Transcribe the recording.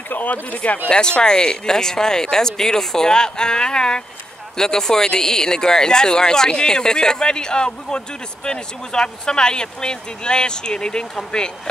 We can all do together. That's right. That's right. That's beautiful. Yeah, uh-huh. Looking forward to eating the garden too, aren't you? Yeah, we already we're gonna do the spinach. It was somebody had planted last year and they didn't come back.